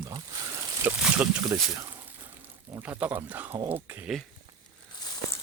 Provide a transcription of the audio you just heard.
저거 돼 있어요. 오늘 다 따갑니다. 오케이.